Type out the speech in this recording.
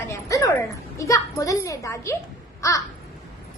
ಅಂತ ನೋಡೋಣ. ಈಗ ಮೊದಲನೇದಾಗಿ ಆ.